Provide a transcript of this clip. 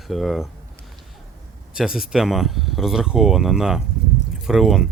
Ця система розрахована на фреон.